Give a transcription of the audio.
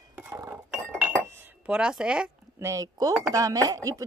보라색 네 있고, 그 다음에 이쁘.